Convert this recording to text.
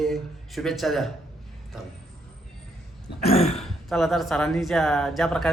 शुभेच्छा द्या. चला तर सरांनी ज्या ज्या प्रकारे.